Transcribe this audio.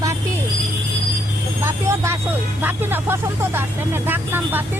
বাপি, বাপিও দাস হই, বাপি না, বসন্ত দাস, এমনি ডাক নাম বাপি।